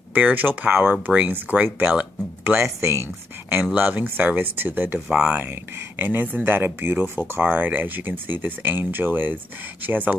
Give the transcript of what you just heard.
Spiritual power brings great blessings and loving service to the divine. And isn't that a beautiful card? As you can see, this angel is, she has a